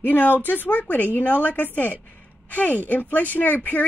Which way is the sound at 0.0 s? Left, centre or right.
Left.